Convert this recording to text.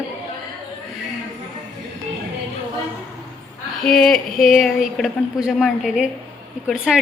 हे हे इकडं पण पूजा मांडलेली आहे. इकडं साडी.